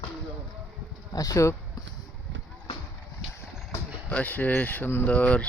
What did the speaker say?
আসুক। পাশে সুন্দর।